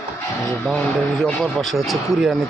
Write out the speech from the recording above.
বাউন্ডারির অপর পাশে হচ্ছে কুরিয়ানি।